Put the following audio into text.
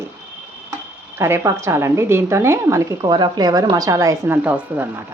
కరివేపాకు చాలండి. దీంతోనే మనకి కూర ఫ్లేవర్ మసాలా వేసినంత వస్తుంది అన్నమాట.